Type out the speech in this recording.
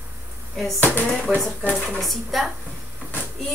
Voy a acercar esta mesita. Y